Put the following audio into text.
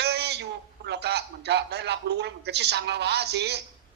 ยๆ อยู่ แล้วก็มันก็ได้รับรู้แล้วมันก็สิซังแล้ววะสิ